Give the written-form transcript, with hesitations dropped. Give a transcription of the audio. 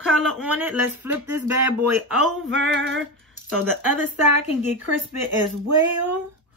Color on it. Let's flip this bad boy over so the other side can get crispy as well.